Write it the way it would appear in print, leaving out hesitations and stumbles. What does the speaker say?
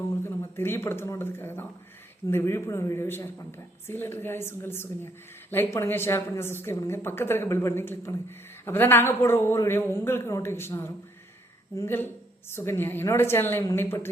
உங்களுக்கு நம்ம தெரியப்படுத்தணுன்றதுக்காக தான் இந்த விழிப்புணர்வு வீடியோ ஷேர் பண்ணுறேன். See later guys. உங்கள் சுகன்யா. லைக் பண்ணுங்கள், ஷேர் பண்ணுங்கள், சப்ஸ்கிரைப் பண்ணுங்கள். பக்கத்தில் இருக்க பெல் பட்டனை கிளிக் பண்ணுங்கள். அப்போ தான் நாங்கள் போடுற ஒவ்வொரு வீடியோ உங்களுக்கு நோட்டிஃபிகேஷன் வரும். உங்கள் சுகன்யா. என்னோட சேனலை முன்னை பற்றி.